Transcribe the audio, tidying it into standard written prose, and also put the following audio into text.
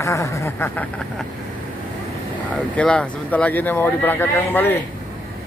Oke lah, sebentar lagi ini mau diberangkatkan kembali.